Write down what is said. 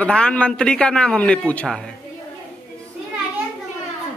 प्रधानमंत्री का नाम हमने पूछा है।